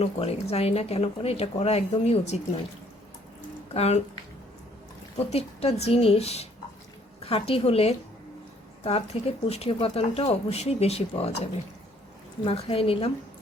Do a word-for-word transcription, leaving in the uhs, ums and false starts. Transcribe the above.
করে, জানি না কেন করে, এটা করা একদমই উচিত নয়। কারণ প্রত্যেকটা জিনিস খাঁটি হলে তার থেকে পুষ্টি উপাদানটা অবশ্যই বেশি পাওয়া যাবে। মাখায় নিলাম।